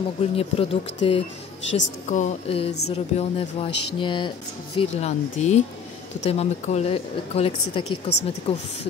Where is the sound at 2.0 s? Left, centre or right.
Left.